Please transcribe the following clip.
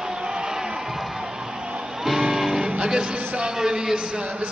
I guess this song really is, this